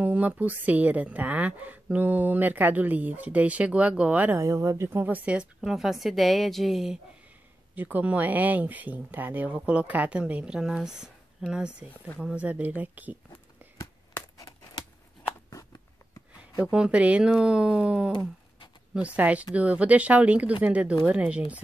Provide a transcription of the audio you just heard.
Uma pulseira, tá? No Mercado Livre. Daí chegou agora, ó, eu vou abrir com vocês porque eu não faço ideia de como é, enfim, tá? Daí eu vou colocar também pra nós ver. Então, vamos abrir aqui. Eu comprei no site do... Eu vou deixar o link do vendedor, né, gente?